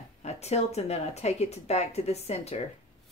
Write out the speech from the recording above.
I tilt and then I take it back to the center.